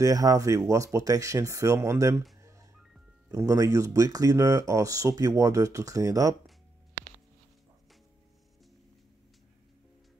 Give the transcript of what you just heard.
They have a rust protection film on them. I'm gonna use brake cleaner or soapy water to clean it up.